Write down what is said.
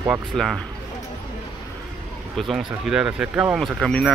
Coaxtla. Pues vamos a girar hacia acá, vamos a caminar.